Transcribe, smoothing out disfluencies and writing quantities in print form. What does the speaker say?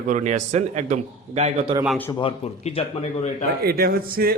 গরু নিয়ে আসছেন, একদম গায়ে গতরে মাংস ভরপুর। কি জাত মানে গরু এটা? এটা হচ্ছে।